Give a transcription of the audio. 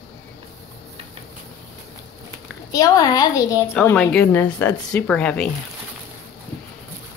Feel how heavy it is. Oh my goodness, that's super heavy.